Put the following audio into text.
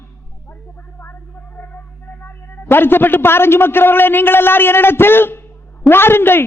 வருத்தப்பட்டு பாரம் சுமக்கிறவர்களே, நீங்கள் எல்லாரும் என்னிடத்தில் வாருங்கள்.